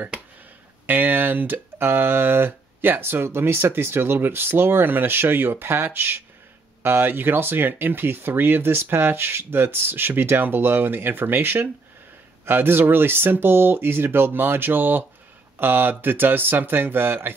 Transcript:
And yeah, so let me set these to a little bit slower, and I'm going to show you a patch. You can also hear an MP3 of this patch that should be down below in the information. This is a really simple, easy to build module that does something that I